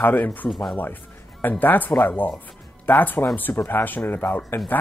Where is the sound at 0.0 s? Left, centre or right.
Left.